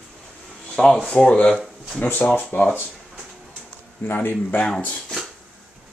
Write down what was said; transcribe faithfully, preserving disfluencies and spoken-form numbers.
Solid floor though. No soft spots. Not even bounce.